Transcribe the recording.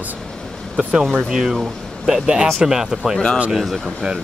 The film review, the aftermath of playing the first game. Donovan's a competitor.